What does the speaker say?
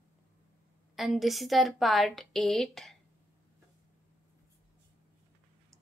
And this is our part 8.